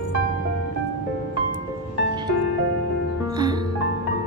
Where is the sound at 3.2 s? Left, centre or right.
Centre.